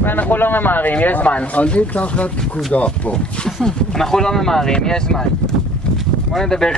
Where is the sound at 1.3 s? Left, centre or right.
Left.